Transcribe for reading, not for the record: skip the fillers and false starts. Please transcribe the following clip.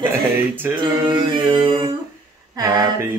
To you. Happy